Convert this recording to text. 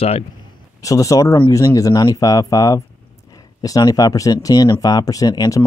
So the solder I'm using is a 95-5. It's 95% tin and 5% antimony.